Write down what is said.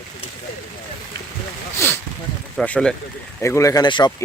তো আসলে এগুলো এখানে সব।